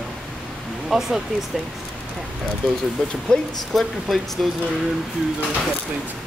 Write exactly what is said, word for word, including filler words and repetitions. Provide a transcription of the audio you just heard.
Also these things. Okay. Yeah, those are a bunch of plates, collector plates. Those that are into those kind of things.